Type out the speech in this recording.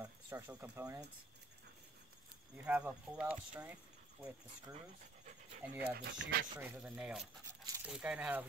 Structural components. You have a pull-out strength with the screws, and you have the shear strength of the nail. So you kind of have